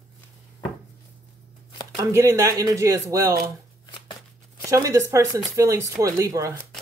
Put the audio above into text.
I'm getting that energy as well. Show me this person's feelings toward Libra.